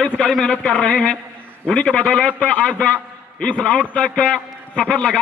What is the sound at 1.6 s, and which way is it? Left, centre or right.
Speech, centre.